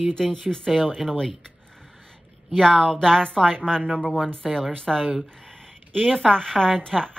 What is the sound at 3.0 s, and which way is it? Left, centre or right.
Speech, left.